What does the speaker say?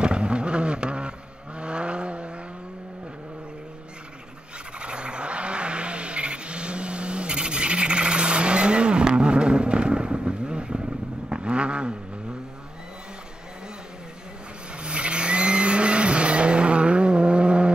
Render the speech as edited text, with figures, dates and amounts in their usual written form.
(no speech)